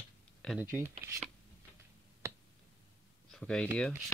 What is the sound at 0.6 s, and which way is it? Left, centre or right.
Speech, centre.